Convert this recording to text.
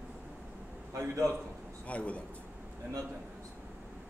هاي without contrast. هاي without. And not enhanced.